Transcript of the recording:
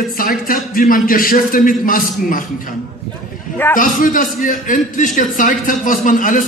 Gezeigt habt, wie man Geschäfte mit Masken machen kann. Ja. Dafür, dass ihr endlich gezeigt habt, was man alles